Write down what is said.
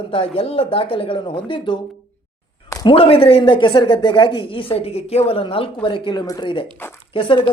ಎಲ್ಲ ದಾಖಲೆಗಳನ್ನು ಹೊಂದಿದ್ದು, ಮೂಡಬಿದ್ರೆಯಿಂದ ಕೆಸರುಗದ್ದೆಗಾಗಿ ಈ ಸೈಟಿಗೆ ಕೇವಲ 4.5 ಕಿಲೋಮೀಟರ್ ಇದೆ. ಕೆಸರುಗದ್ದೆ.